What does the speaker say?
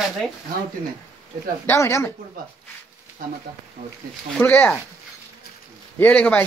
हाँ, उठिने। डामै, डामै। खुल गया। ये देखो भाई।